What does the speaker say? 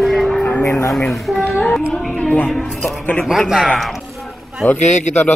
Amin, amin. Wah, kok kedip-kedip merah. Oke, kita udah.